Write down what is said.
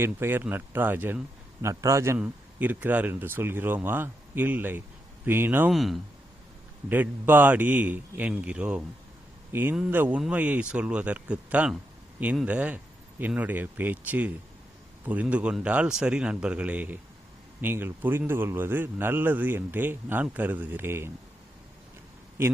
என் பெயர் நட்ராஜன், நட்ராஜன் இருக்கிறார் என்று சொல்கிறோமா? இல்லை, பிணம், டெட் பாடி என்கிறோம். இந்த உண்மையை சொல்வதற்குத்தான் இந்த என்னுடைய பேச்சு. புரிந்து கொண்டால் சரி நண்பர்களே, நீங்கள் புரிந்து கொள்வது நல்லது என்றே நான் கருதுகிறேன்.